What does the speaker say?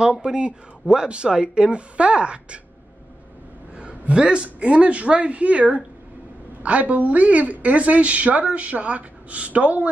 Company website. In fact, this image right here, I believe, is a Shuttershock stolen